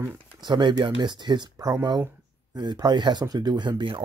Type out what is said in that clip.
So maybe I missed his promo. It probably has something to do with him being